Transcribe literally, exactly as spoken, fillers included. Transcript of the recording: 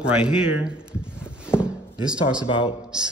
Right here, this talks about.